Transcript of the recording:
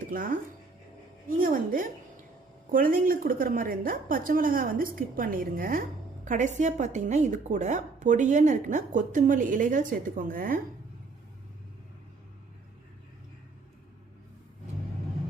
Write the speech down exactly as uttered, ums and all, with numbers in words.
சேர்த்துக்கலாம். நீங்கள் வந்து குழந்தைங்களுக்கு கொடுக்குற மாதிரி இருந்தால் பச்சை மிளகாய் வந்து ஸ்கிப் பண்ணிடுங்க. கடைசியாக பார்த்தீங்கன்னா இது கூட பொடியன்னு இருக்குன்னா கொத்தமல்லி இலைகள் சேர்த்துக்கோங்க.